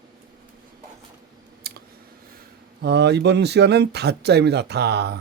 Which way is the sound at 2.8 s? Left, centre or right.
Right.